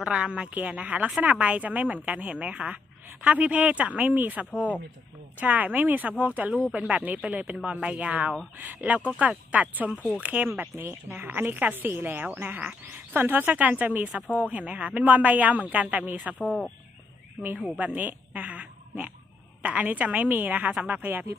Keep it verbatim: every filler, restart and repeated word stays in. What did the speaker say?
รามเกียรติ์นะคะ ลักษณะใบจะไม่เหมือนกันเห็นไหมคะ ถ้าพิเภกจะไม่มีสะโพก ใช่ ไม่มีสะโพกจะลูกเป็นแบบนี้ไปเลยเป็นบอนใบยาว แล้วก็กัดชมพูเข้มแบบนี้นะคะ อันนี้กัดสีแล้วนะคะ ส่วนทศกัณฐ์จะมีสะโพกเห็นไหมคะ เป็นบอนใบยาวเหมือนกันแต่มีสะโพก มีหูแบบนี้นะคะ เนี่ย แต่อันนี้จะไม่มีนะคะสำหรับพญาพิ